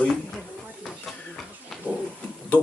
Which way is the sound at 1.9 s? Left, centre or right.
Right.